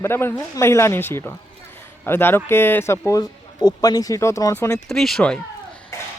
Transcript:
બરાબર છે, મહિલાની સીટો. હવે ધારો કે સપોઝ ઓપનની સીટો 330 હોય.